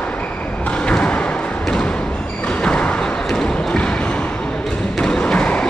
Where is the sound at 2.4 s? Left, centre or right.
Centre.